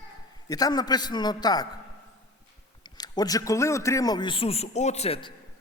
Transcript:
І там написано так. Отже, коли отримав Ісус оцет,